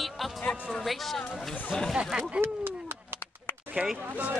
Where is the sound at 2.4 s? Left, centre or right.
Right.